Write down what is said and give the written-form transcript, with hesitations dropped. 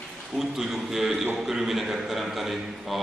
Úgy tudjuk jobb körülményeket teremteni a